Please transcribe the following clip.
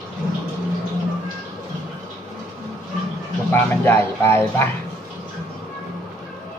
ตัวปลามันใหญ่ไปปะ